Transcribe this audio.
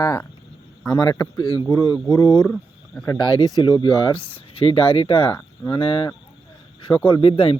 আমার একটা গুরুর একটা ডায়েরি ছিল ভিউয়ার্স, সেই ডায়েরিটা মানে সকল বিদ্যা আমি।